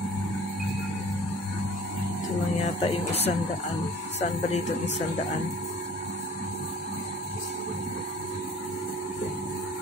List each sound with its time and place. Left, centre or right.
2.6 s speech: left